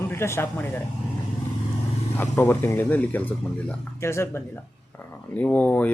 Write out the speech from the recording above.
ಕಂಪ್ಲೀಟಾಗಿ ಸ್ಟಾಪ್ ಮಾಡಿದ್ದಾರೆ. ಅಕ್ಟೋಬರ್ ತಿಂಗಳಿಂದ ಇಲ್ಲಿ ಕೆಲಸಕ್ಕೆ ಬಂದಿಲ್ಲ. ಕೆಲಸಕ್ಕೆ ಬಂದಿಲ್ಲ. ನೀವು.